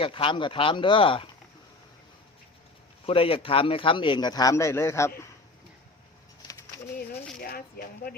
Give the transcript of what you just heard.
อยากถามก็ถามเด้อ ผู้ใดอยากถามแม่คำเองก็ถามได้เลยครับ วันนี้นนทิยาเสียงบ่